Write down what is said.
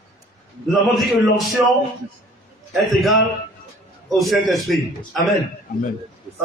Nous avons dit que l'onction est égale au Saint-Esprit. Amen. Amen.